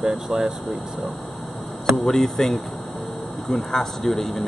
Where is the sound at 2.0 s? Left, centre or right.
Centre.